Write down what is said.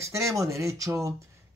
Extremo derecho.